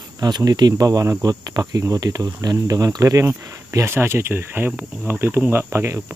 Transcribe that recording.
Langsung ditimpa warna gold, pakai gold itu, dan dengan clear yang biasa aja cuy. Saya waktu itu nggak pakai.